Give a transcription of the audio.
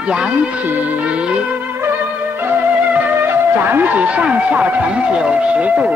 扬起，掌指上翘成90度。